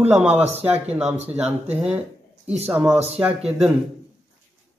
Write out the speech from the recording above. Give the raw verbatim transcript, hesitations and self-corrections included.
अमावस्या के नाम से जानते हैं। इस अमावस्या के दिन।